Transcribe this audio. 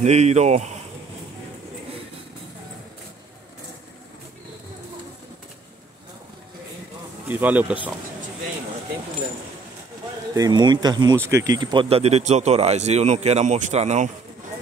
Janeiro. E valeu, pessoal. Tem problema. Tem muita música aqui que pode dar direitos autorais. Eu não quero mostrar não.